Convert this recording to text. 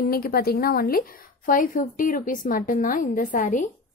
இன்னைக்கு பார்த்தீங்கன்னா only 550 rupees மட்டும்தான் இந்த சாரீ.